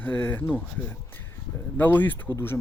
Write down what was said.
Ну, на логістику дуже.